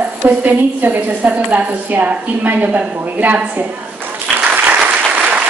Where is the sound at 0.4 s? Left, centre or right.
Right.